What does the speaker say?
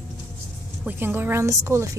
We can go around the school if you